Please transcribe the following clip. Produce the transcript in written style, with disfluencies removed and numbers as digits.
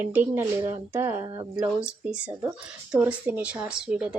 ಟ್ರೆಂಡಿಂಗ್ನಲ್ಲಿರೋವಂಥ blouse piece ಅದು ತೋರಿಸ್ತೀನಿ shorts ವೀಡಿಯೋದಲ್ಲಿ.